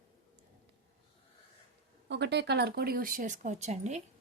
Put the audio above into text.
ఒకటే కలర్ కూడా యూస్ చేసుకోవచ్చండి.